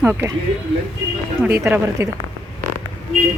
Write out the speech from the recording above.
Okay, ನೋಡಿ, ಈ ಥರ ಬರುತ್ತಿದ್ದು.